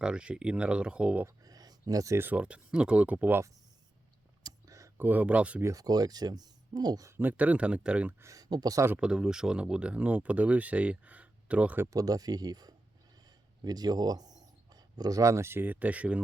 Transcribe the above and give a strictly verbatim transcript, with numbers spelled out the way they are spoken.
кажучи, і не розраховував на цей сорт. Ну, коли купував, коли обрав собі в колекцію. Ну, нектарин та нектарин. Ну, посажу, подивлюсь, що воно буде. Ну, подивився і трохи подофігів від його врожайності, те, що він.